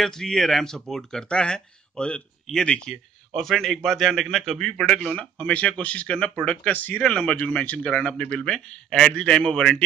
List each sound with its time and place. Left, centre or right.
0.0 s a man's voice: centre
3.3 s a man's voice: centre
5.1 s speech: centre
5.5 s speech: left
8.4 s a man's voice: centre